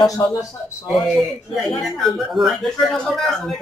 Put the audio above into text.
Só nessa. Só E aí ele acaba saindo. Deixa eu só nessa, né?